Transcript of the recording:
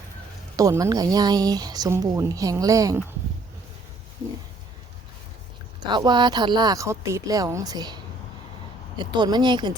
ต้นมันก็ใหญ่สมบูรณ์แข็งแรง เนี่ย กะว่าถ้ารากเขาติดแล้วจั่งซี้ เดี๋ยวต้นมันใหญ่ขึ้น